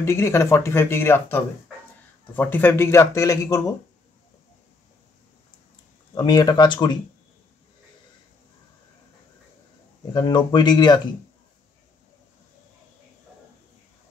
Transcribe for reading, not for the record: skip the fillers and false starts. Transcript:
Degree, এখানে 45 degree আঁকতে হবে। তো 45 ডিগ্রি আঁকতে গেলে কী করব, আমি একটা কাজ করি, এখানে 90 ডিগ্রি আঁকি।